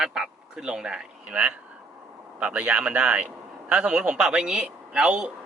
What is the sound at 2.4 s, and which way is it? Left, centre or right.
Speech, centre.